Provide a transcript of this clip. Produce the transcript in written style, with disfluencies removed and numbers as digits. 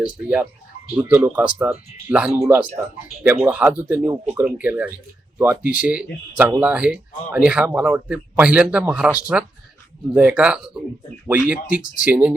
असते. यात वृद्ध लोक असतात, लहान मुलं असतात. त्यामुळं हा जो त्यांनी उपक्रम केला आहे तो अतिशय चांगला आहे आणि हा मला वाटते पहिल्यांदा महाराष्ट्रात एका वैयक्तिक सेनेने.